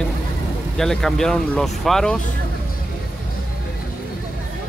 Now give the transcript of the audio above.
Ya le cambiaron los faros.